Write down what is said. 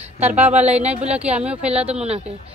তার বাবা লাই নাই বলে কি আমিও ফেলা দেবো নাকি?